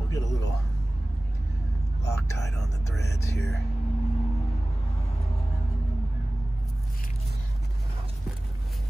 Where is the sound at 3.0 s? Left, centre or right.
Left.